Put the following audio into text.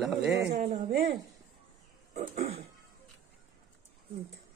হবে। হবে।